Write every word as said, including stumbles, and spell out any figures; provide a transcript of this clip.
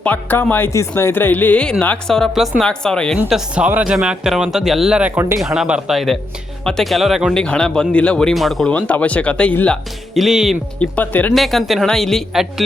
ಪಕ್ಕಾ ಮಾಹಿತಿ ಸ್ನೇಹಿತರೆ. ಇಲ್ಲಿ ನಾಲ್ಕು ಸಾವಿರ ಪ್ಲಸ್ ನಾಲ್ಕು ಸಾವಿರ, ಎಂಟು ಸಾವಿರ ಜಮೆ ಆಗ್ತಿರುವಂಥದ್ದು. ಎಲ್ಲರ ಅಕೌಂಟಿಗೆ ಹಣ ಬರ್ತಾ ಇದೆ. ಮತ್ತು ಕೆಲವರ ಅಕೌಂಟಿಗೆ ಹಣ ಬಂದಿಲ್ಲ, ವರಿ ಮಾಡ್ಕೊಳ್ಳುವಂಥ ಅವಶ್ಯಕತೆ ಇಲ್ಲ. ಇಲ್ಲಿ ಇಪ್ಪತ್ತೆರಡನೇ ಕಂತಿನ ಹಣ ಇಲ್ಲಿ ಅಟ್.